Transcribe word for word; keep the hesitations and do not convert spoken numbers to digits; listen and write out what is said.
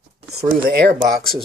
through the air boxes.